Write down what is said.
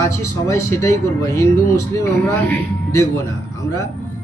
আছি সবাই সেটাই করব, হিন্দু মুসলিম আমরা দেখব না, আমরা।